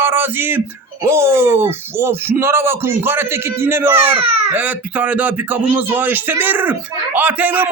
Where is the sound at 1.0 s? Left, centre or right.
Right.